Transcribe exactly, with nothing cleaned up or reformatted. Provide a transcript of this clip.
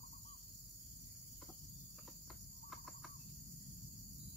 (no speech)